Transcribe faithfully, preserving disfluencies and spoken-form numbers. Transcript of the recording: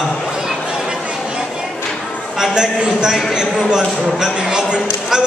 I'd like to thank everyone for coming over. I